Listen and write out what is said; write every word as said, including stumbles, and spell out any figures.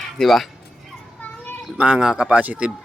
Di ba? Mga kapositive.